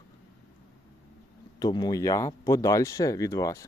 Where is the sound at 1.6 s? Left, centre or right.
Centre.